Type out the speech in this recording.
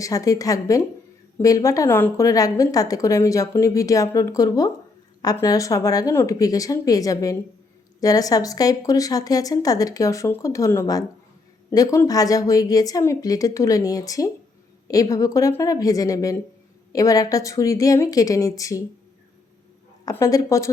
সাথেই থাকবেন, bell button on করে রাখবেন, তাতে করে আমি যখনই ভিডিও আপলোড করব আপনারা সবার আগে নোটিফিকেশান পেয়ে যাবেন। যারা সাবস্ক্রাইব করে সাথে আছেন তাদেরকে অসংখ্য ধন্যবাদ। দেখুন ভাজা হয়ে গিয়েছে, আমি প্লেটে তুলে নিয়েছি। এইভাবে করে আপনারা ভেজে নেবেন। এবার একটা ছুরি দিয়ে আমি কেটে নিচ্ছি। আপনাদের পছন্দ।